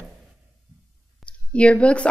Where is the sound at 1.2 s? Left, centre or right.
Left.